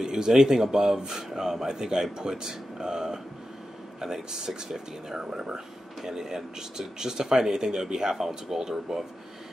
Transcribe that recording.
It was anything above, I think I put, I think 650 in there or whatever, and just to find anything that would be half ounce of gold or above.